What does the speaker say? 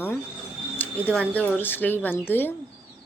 இது வந்து ஒரு ஸ்லீவ் வந்து.